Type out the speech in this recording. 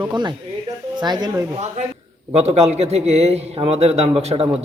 লোক নাই, চাইতে লইব। গতকালকে থেকে আমাদের দান বাক্সটা।